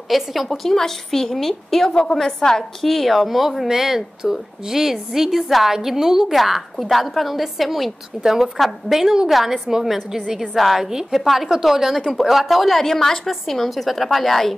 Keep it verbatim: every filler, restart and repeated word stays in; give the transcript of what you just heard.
Esse aqui é um pouquinho mais firme. E eu vou começar aqui, ó, movimento de zigue-zague no lugar. Cuidado pra não descer muito. Então eu vou ficar bem no lugar nesse movimento de zigue-zague. Repare que eu tô olhando aqui um pouco. Eu até olharia mais pra cima, não sei se vai atrapalhar aí.